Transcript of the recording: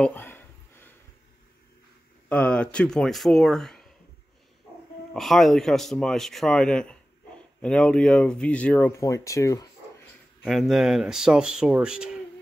2.4, a highly customized Trident, an LDO V0.2, and then a self-sourced